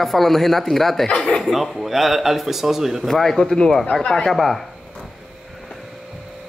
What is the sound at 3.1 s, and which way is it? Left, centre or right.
Speech, centre.